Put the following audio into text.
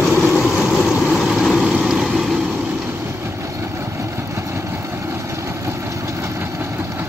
(no speech)